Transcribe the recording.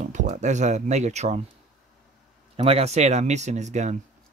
Don't pull out. There's a Megatron. And like I said, I'm missing his gun.